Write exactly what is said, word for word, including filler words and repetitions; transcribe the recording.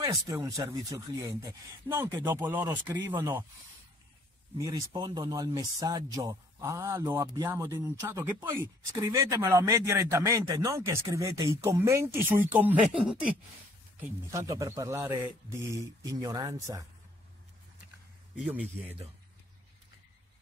Questo è un servizio cliente, non che dopo loro scrivono, mi rispondono al messaggio, ah, lo abbiamo denunciato, che poi scrivetemelo a me direttamente, non che scrivete i commenti sui commenti. Che tanto per parlare di ignoranza, io mi chiedo,